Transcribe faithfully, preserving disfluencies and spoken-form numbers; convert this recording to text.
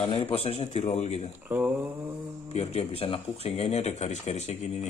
Karena ini posisinya di roll gitu. Oh. Biar dia bisa nekuk sehingga ini ada garis-garisnya gini nih.